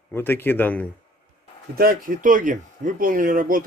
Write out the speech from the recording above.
Вот такие данные. Итак, итоги. Выполнили работу.